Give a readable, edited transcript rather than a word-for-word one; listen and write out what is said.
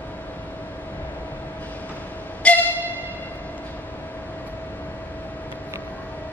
(no speech)